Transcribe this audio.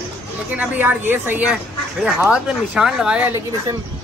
लेकिन अभी यार ये सही है, मेरे हाथ में निशान लगाया है लेकिन इसे।